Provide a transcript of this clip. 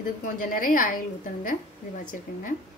இதுக்கு கொஞ்சம் நிறைய ஆயில் ஊற்றணுங்க. இது வச்சுருக்கேங்க.